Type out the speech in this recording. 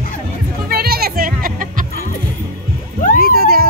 বেরিয়ে গেছে। তো।